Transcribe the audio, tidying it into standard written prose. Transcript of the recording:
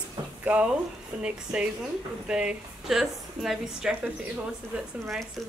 Goal for next season would be just maybe strap a few horses at some races.